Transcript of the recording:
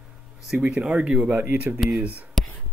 See, we can argue about each of these.